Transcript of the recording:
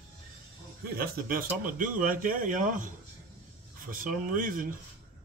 Hey, that's the best I'm gonna do right there, y'all. For some reason.